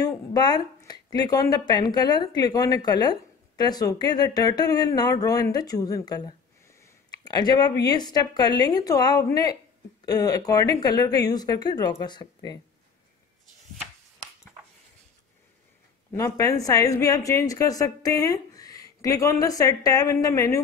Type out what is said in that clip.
Bar, click on the pen color, click on a color, press OK. The turtle will now draw in the chosen color. और जब आप ये step कर लेंगे तो आप अपने अकॉर्डिंग कलर का यूज करके ड्रॉ कर सकते हैं। Now pen size भी आप चेंज कर सकते हैं। Click on the set tab in the menu.